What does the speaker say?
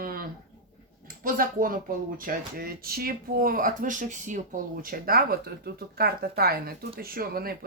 По закону получать, чи от вищих сил получать. Да? Вот тут карта тайны. Тут ще вони.